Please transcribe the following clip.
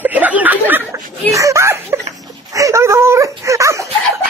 Ay, tama, pre.